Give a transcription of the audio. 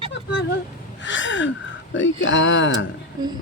Ay ka.